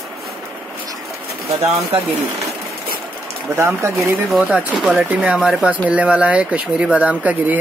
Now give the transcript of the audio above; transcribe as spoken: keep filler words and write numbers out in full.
बादाम का गिरी, बादाम का गिरी भी बहुत अच्छी क्वालिटी में हमारे पास मिलने वाला है। कश्मीरी बादाम का गिरी।